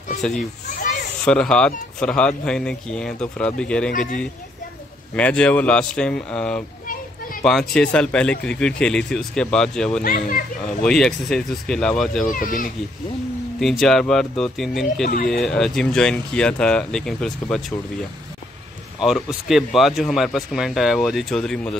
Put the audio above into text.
अच्छा जी, फरहाद भाई ने किए हैं। तो फरहाद भी कह रहे हैं कि जी मैं जो है वो लास्ट टाइम 5-6 साल पहले क्रिकेट खेली थी, उसके बाद जो है वो नहीं, वही एक्सरसाइज, उसके अलावा जो है वो कभी नहीं की। 3-4 बार 2-3 दिन के लिए जिम ज्वाइन किया था, लेकिन फिर उसके बाद छोड़ दिया। और उसके बाद जो हमारे पास कमेंट आया वो जी चौधरी।